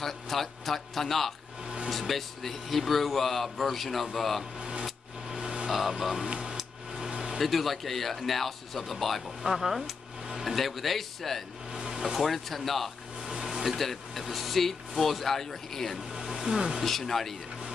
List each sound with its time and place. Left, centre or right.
0.0 s speech: centre
4.6 s speech: right
5.3 s vehicle: right
5.9 s speech: centre
6.2 s speech: right
7.0 s a sound: right
7.3 s speech: centre
11.7 s air conditioning: centre
12.2 s speech: centre
13.3 s a sound: centre
13.7 s speech: centre
16.1 s music: centre
16.8 s speech: centre